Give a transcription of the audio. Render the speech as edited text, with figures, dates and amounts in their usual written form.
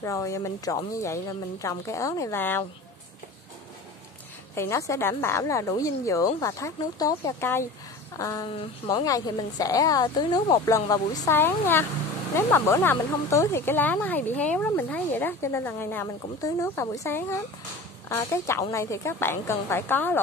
Rồi mình trộn như vậy rồi mình trồng cây ớt này vào thì nó sẽ đảm bảo là đủ dinh dưỡng và thoát nước tốt cho cây. Mỗi ngày thì mình sẽ tưới nước một lần vào buổi sáng nha. Nếu mà bữa nào mình không tưới thì cái lá nó hay bị héo lắm, mình thấy vậy đó, cho nên là ngày nào mình cũng tưới nước vào buổi sáng hết. Cái chậu này thì các bạn cần phải có lỗ.